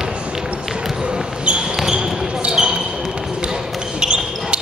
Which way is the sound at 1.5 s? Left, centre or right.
Right.